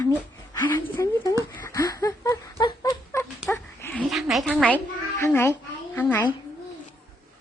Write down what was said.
ทางนี้ทางนี้ทางนี้ทางนี้ ทางไหนทางไหนทางไหนทางไหน